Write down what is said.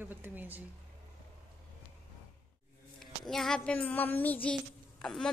बदतमीजी। यहाँ पे मम्मी जी।